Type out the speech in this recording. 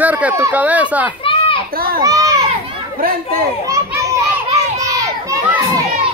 Cerca de tu cabeza. Atrás. Frente.